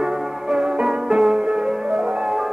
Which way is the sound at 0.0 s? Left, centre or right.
Centre.